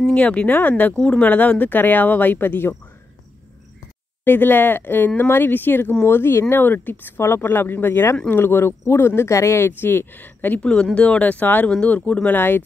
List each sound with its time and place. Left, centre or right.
0.1 s speech: left
4.2 s speech: left
6.5 s speech: left
7.2 s speech: left
9.7 s speech: left
10.6 s speech: centre
12.4 s speech: left